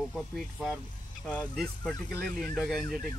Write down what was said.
Cocopeat for this particularly Indo-Gangetic.